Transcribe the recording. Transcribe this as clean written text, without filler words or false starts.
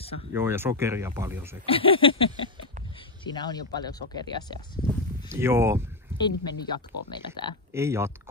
Joo, ja sokeria paljon sekaan. Siinä on jo paljon sokeria seassa. Joo. Ei nyt mennyt jatkoon meillä tää. Ei jatkoon.